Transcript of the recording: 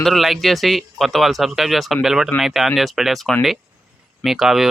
అందరూ లైక్ చేసి కొత్త వాళ్ళు సబ్స్క్రైబ్ చేసుకొని బెల్ బటన్ అయితే ఆన్ చేసి పెట్టేసుకోండి. మీకు ఆ.